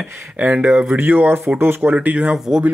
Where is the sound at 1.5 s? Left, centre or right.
Right.